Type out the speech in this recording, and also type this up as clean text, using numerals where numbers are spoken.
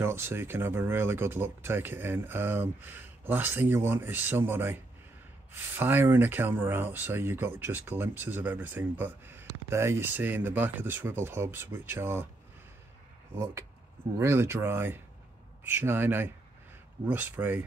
So you can have a really good look, take it in. Last thing you want is somebody firing a camera out, so you've got just glimpses of everything. But there you see in the back of the swivel hubs, which are look really dry, shiny, rust free.